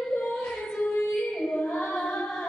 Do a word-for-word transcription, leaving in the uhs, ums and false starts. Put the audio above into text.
Kuzuiwa.